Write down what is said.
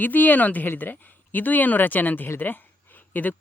ಇದು ಏನು ಅಂತ ಹೇಳಿದರೆ, ಇದು ಏನು ರಚನೆ ಅಂತ ಹೇಳಿದರೆ, ಇದು.